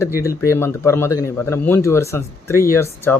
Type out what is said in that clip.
Detail pay month per மந்த்துக்கு நீங்கள் பார்த்தீங்கன்னா 3 வருஷம் 3 இயர்ஸ் ஜாப்.